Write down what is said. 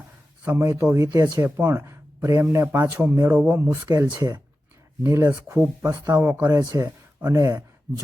સમય તો વીતે છે, પણ પ્રેમને પાછો મેળવવો મુશ્કેલ છે. નિલેશ ખૂબ પસ્તાવો કરે છે અને.